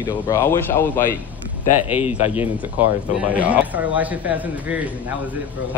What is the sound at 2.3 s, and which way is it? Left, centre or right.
A man's voice, centre.